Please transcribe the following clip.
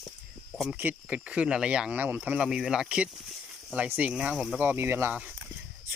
ความคิดเกิดขึ้นหลายๆอย่างนะผมทำให้เรามีเวลาคิด หลายสิ่งนะครับผมแล้วก็มีเวลา